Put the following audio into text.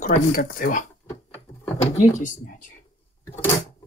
Аккуратненько как-то его поднять и снять.